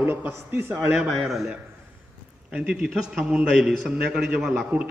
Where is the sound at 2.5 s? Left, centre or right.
Centre.